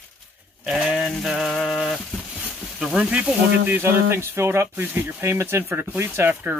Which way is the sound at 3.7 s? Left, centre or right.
Right.